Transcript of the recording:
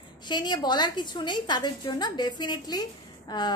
সে নিয়ে বলার কিছু নেই, তাদের জন্য ডেফিনেটলি।